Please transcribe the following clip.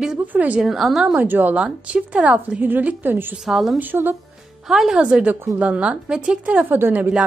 Biz bu projenin ana amacı olan çift taraflı hidrolik dönüşü sağlamış olup, hali hazırda kullanılan ve tek tarafa dönebilen